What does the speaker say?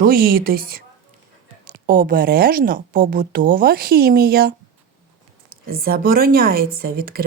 Отруїтись. Обережно, побутова хімія. Забороняється відкривати.